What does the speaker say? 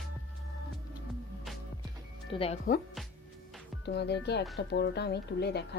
তো দেখো, তোমাদেরকে একটা পরোটা আমি তুলে দেখা।